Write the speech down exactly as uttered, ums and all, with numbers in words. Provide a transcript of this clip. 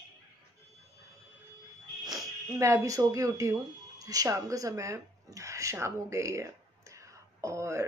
मैं अभी सो के उठी हूँ, शाम का समय है, शाम हो गई है और।